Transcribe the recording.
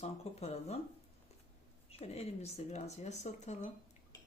Koparalım. Şöyle elimizle biraz yasıltalım.